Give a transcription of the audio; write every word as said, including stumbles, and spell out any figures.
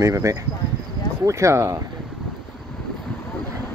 Move a bit quicker.